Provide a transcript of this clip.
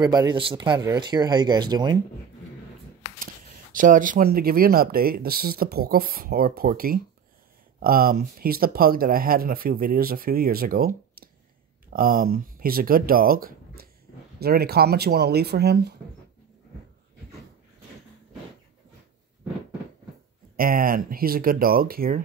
Everybody, this is the Planet Earth here. How you guys doing? So I just wanted to give you an update. This is the Porkhov, or Porky. He's the pug that I had in a few videos a few years ago. He's a good dog. Is there any comments you want to leave for him? And he's a good dog here.